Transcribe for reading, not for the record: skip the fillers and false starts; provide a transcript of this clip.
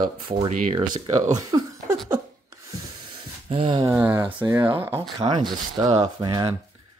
Up 40 years ago. So yeah, all kinds of stuff, man.